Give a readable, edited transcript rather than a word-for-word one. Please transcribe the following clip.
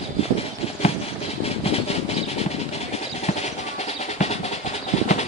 (no speech)